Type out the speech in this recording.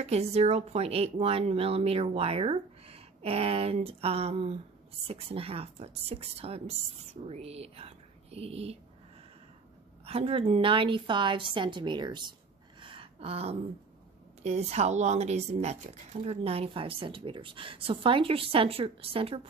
Is 0.81 millimeter wire and 6.5 foot, 6 times 3, 180, 195 centimeters is how long it is in metric, 195 centimeters. So find your center.